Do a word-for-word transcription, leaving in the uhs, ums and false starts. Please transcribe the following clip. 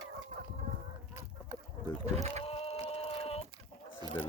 Döktüm. Siz de.